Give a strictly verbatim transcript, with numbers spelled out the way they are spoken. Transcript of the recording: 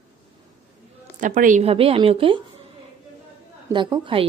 তারপরে এইভাবে আমি ওকে দেখো খাইয়ে।